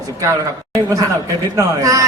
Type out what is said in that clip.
69 นะครับ มาสลับกันนิดหน่อย ใช่